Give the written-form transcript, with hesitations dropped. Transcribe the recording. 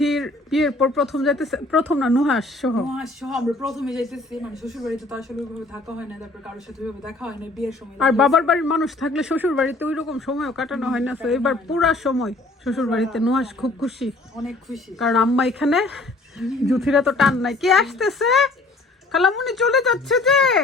বিয়ের পর প্রথম যাইতেছে, প্রথম না নুহাস সহ। নুহাস সহ আমরা প্রথমে যাইতেছি, মানে শ্বশুর বাড়িতে তো আসলে ওইভাবে থাকা হয় না, তারপর কারোর সাথে ওইভাবে দেখা হয় না বিয়ের সময়। আর বাবার বাড়ির মানুষ থাকলে শ্বশুর বাড়িতে ওই রকম সময়ও কাটানো হয় না, তো এবার পুরা সময় শ্বশুর বাড়িতে। নুহাস খুব খুশি, অনেক খুশি, কারণ আম্মা এখানে, জুথিরা তো টান নাই। কে আসতেছে? খালামুনি চলে যাচ্ছে যে।